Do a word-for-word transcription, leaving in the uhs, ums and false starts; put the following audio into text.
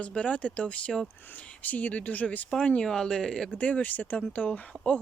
Розбирати, то все, всі їдуть дуже в Іспанію, але як дивишся, там то ого.